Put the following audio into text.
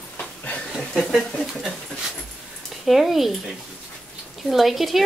Perry, do you like it here?